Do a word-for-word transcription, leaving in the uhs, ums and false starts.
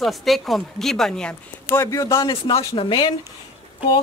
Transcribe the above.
S tekom, gibanjem. To je bil danes naš namen, ko